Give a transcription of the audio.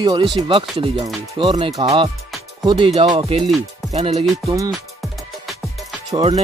और इसी वक्त चली जाऊंगी। शौहर ने कहा, खुद ही जाओ अकेली। कहने लगी, तुम छोड़ने।